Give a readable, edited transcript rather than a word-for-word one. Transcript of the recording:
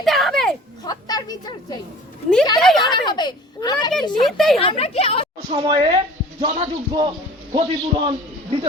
হবে। হত্যার বিচার চাই। নিতেই হবে। ওনাকে নিতেই হবে। আমরা কি সময়ে যথাযোগ্য ক্ষতিপূরণ দিতে।